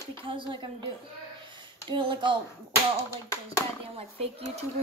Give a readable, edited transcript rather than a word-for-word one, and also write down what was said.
Because like I'm doing like all like those goddamn like fake YouTubers.